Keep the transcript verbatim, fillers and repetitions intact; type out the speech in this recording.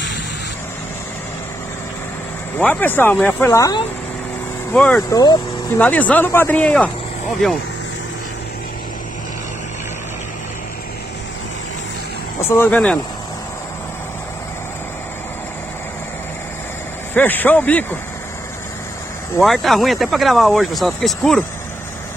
Ó, pessoal, a mulher foi lá, voltou, finalizando o quadrinho aí, ó. Ó o avião. Passador de veneno. Fechou o bico. O ar tá ruim até pra gravar hoje, pessoal. Fica escuro.